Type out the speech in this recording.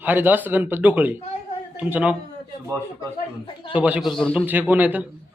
हरिदास गणपत ढोकळे. तुमचं नाव? सुभाष विकास करून. सुभाष विकास करून. तुमचे हे कोण आहेत?